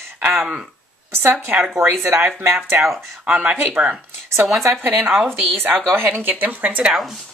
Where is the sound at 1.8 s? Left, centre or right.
Right.